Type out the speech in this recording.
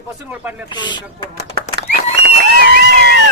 Basanagouda Patil Yatnal ಕೋರುವಂತ.